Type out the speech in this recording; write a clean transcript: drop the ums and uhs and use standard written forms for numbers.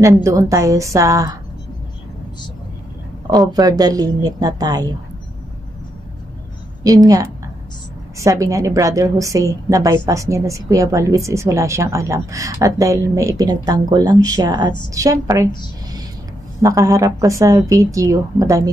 Nandoon tayo sa over the limit na tayo. Yun nga, sabi nga ni Brother Jose, na bypass niya na si Kuya Val, which is wala siyang alam. At dahil may ipinagtanggol lang siya at syempre, nakaharap ka sa video, madami.